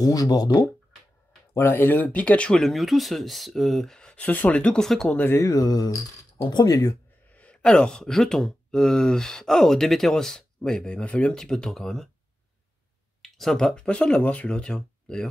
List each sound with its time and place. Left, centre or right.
0.0 s speech: left
1.5 s speech: left; by 2.6 s centre
2.6 s speech: centre
5.1 s speech: left
5.4 s speech: left
7.5 s speech: centre
13.2 s speech: centre